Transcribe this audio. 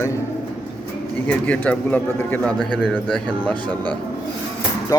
কিংয়ের gate আপগুলো আপনাদেরকে না দেখালে দেখেন মাশাআল্লাহ।